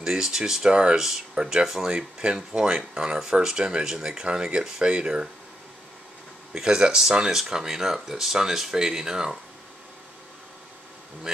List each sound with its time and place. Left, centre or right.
0.0 s speech: centre
6.5 s speech: centre